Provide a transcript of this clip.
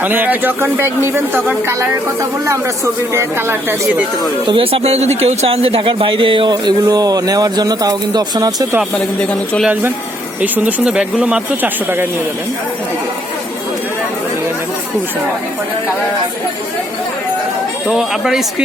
মানে আপনারা যখন ব্যাগ নেবেন তখন কালারের কথা বললে আমরা ছবিটা কালারটা দিয়ে দিতে পারবো। তো বেশ, আপনারা যদি কেউ চান যে ঢাকার বাইরে এগুলো নেওয়ার জন্য, তাও কিন্তু অপশন আছে। তো আপনারা কিন্তু এখানে চলে আসবেন। এই সুন্দর সুন্দর ব্যাগগুলো মাত্র 400 টাকায় নিয়ে যাবেন। খুব সুন্দর। তো আপনারা স্ক্রিন।